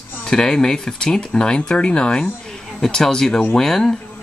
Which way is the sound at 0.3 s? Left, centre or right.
Centre.